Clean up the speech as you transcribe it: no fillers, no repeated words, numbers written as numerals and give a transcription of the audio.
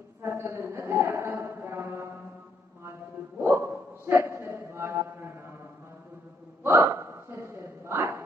सकल नगर और ग्राम, मातृ को शत शत बार प्रणाम, मातृ को शत शत बार।